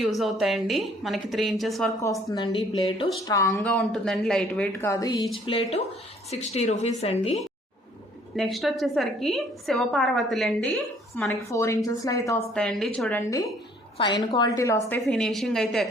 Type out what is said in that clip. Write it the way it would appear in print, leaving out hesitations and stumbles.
Use అవుతాయండి. మనకి 3 inches వరకు వస్తుందండి ఈ ప్లేటు. స్ట్రాంగ్గా ఉంటుందండి, లైట్ వెయిట్ కాదు. Each plate 60 rupees అండి. నెక్స్ట్ వచ్చేసరికి శివపార్వతులండి. మనకి 4 ఇంచెస్లో అయితే వస్తాయండి. చూడండి, ఫైన్ క్వాలిటీలో వస్తాయి. ఫినిషింగ్ అయితే.